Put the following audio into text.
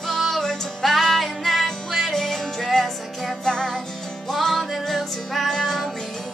Forward to buying that wedding dress. I can't find one that looks right on me.